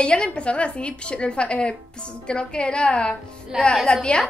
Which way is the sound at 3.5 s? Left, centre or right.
Centre.